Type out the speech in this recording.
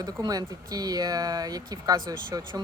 Документ, який вказує, що чому.